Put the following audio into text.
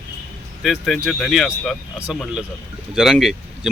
तेच त्यांचे धनी असतात असं म्हणलं जातं. जरांगे जे.